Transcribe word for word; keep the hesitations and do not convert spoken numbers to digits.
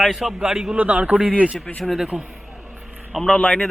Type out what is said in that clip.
সব গাড়িগুলো দাঁড় করিয়ে দিয়েছে পেছনে দেখুন, আমরা লাইনে।